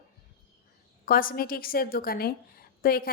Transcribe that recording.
কসমেটিক্সের দোকানে। তো এখানে।